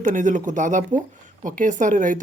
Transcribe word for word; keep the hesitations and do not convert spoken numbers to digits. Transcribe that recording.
నిధులకు దాదాపు ఒకేసారి రైతు.